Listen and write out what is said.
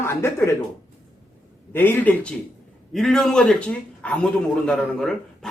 안 됐더라도 내일 될지 1년 후가 될지 아무도 모른다라는 것을.